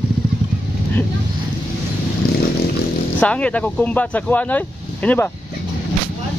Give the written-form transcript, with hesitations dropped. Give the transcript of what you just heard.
Sangit ako kumbat sa kuan oy. Ini ba?